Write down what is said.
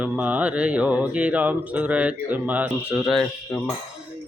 Kumar Yogi Ram Surat Kumar Surat Kumar.